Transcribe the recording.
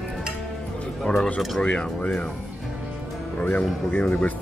Ora cosa proviamo? Vediamo. Proviamo un pochino di questo.